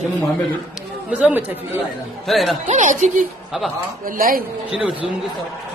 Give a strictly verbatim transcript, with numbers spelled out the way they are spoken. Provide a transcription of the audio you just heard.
Kin Muhammadu? Mu zo mu tafi. Tana ina? Tana ciki. Haba. Wallahi. Shine bata zo mun gaisa ba.